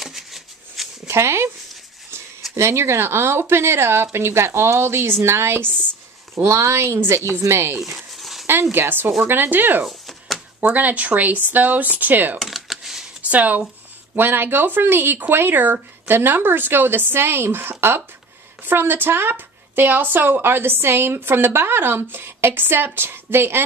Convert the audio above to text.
Okay? Then you're going to open it up, and you've got all these nice lines that you've made. And guess what we're going to do? We're going to trace those too. So when I go from the equator, the numbers go the same up from the top. They also are the same from the bottom, except they end